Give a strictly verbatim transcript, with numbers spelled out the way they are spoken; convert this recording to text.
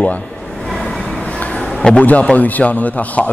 我不叫帮一下，那个他好。